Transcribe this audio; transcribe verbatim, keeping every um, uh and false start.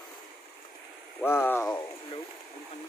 Wow.